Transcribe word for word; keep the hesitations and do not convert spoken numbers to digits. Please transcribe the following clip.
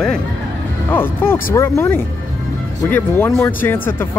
Hey. Oh, folks, we're up money. We get one more chance at the